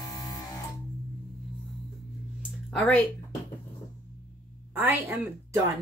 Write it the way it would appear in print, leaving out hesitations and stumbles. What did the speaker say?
All right. I am done.